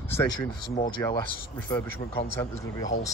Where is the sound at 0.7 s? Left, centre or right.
Centre.